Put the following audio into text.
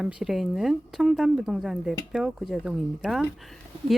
잠실에 있는 청담부동산 대표 구재동입니다. 이